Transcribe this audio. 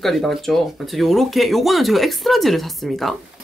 색깔이 나왔죠. 아무튼 요렇게 요거는 제가 엑스라지를 샀습니다.